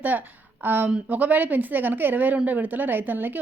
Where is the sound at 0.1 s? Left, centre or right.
Right.